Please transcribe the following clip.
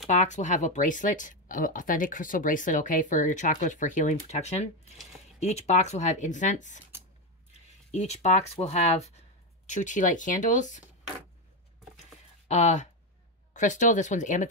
Box will have a bracelet, an authentic crystal bracelet, okay, for your chakras, for healing, protection. Each box will have incense. Each box will have 2 tealight candles. Crystal, this one's amethyst.